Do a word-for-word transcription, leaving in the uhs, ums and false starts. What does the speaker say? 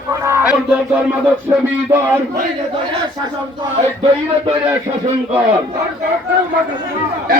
ধর ধর মাদক সেবী ধর, এই দইরে দইরে শাসন কর।